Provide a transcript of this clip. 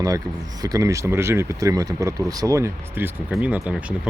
Вона в економічному режимі підтримує температуру в салоні з тріском каміна, там, якщо не